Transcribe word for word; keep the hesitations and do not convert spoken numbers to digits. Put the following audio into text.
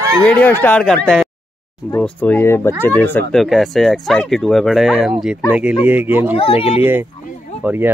Video start करते हैं। दोस्तों ये बच्चे देख सकते हो कैसे एक्साइटेड हुए पड़े हैं हम जीतने के लिए, गेम जीतने के लिए। और ये।